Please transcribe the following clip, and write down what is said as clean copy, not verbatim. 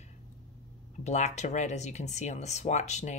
Black to red, as you can see on the swatch